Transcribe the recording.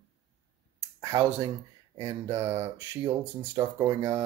housing and shields and stuff going on.